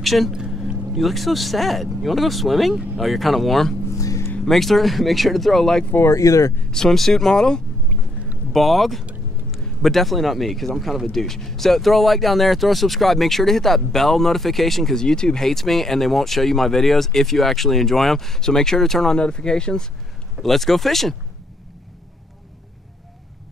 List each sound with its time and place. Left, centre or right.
0.0 s speech: centre
0.3 s a sound: centre
0.9 s speech: centre
8.5 s speech: centre
19.1 s speech: left
20.4 s speech: centre